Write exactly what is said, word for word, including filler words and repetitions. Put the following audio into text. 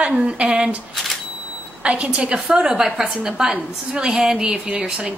Button, and I can take a photo by pressing the button. This is really handy if you know you're sending